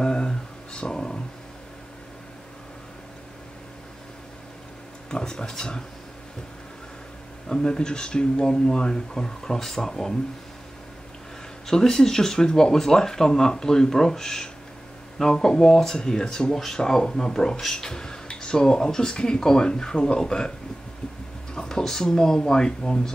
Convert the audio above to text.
There, so that's better. And maybe just do one line across that one. So this is just with what was left on that blue brush. Now I've got water here to wash that out of my brush. So I'll just keep going for a little bit. I'll put some more white ones.